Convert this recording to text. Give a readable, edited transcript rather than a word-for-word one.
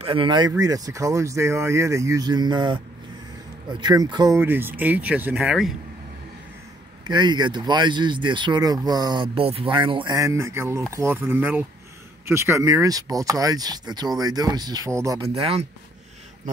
And an ivory, that's the colors they are here. They're using a trim code is H as in Harry. Okay, you got the visors. They're sort of both vinyl and got a little cloth in the middle. Just got mirrors, both sides. That's all they do is just fold up and down.